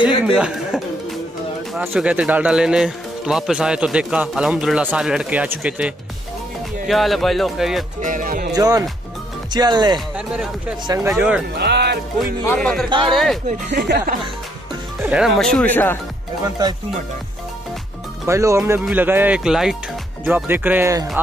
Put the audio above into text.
ठीक मिला। आंसू कहते डालडा लेने, तो वापस आए तो देखा अल्हम्दुलिल्लाह सारे लड़के आ चुके थे। क्या हाल है भाई लोग, खैरियत? जॉन चल ले संग जोड़ कोई नहीं है ना मशहूर शाह। भाई लोग हमने अभी भी लगाया एक लाइट जो आप देख रहे हैं।